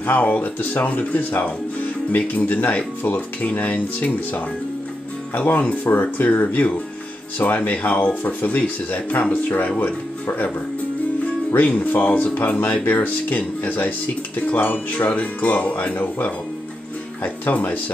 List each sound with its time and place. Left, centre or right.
0.0 s speech: left
5.5 s speech: left
6.4 s speech: left
11.6 s speech: left